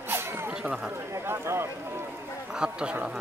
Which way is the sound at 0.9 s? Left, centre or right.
Right.